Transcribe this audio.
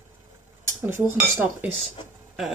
De volgende stap is.